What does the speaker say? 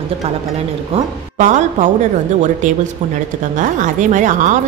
வந்து பளபளன்னு இருக்கும். பால் பவுடர் வந்து 1 டேபிள் ஸ்பூன் எடுத்துக்கோங்க. அதே மாதிரி